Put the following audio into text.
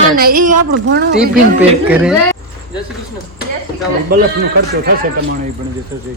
ના, એ આપણું ભણવું. ટિફિન પેક કરે. બલફનો ખર્ચો થશે તમારે, એ પણ જે થશે.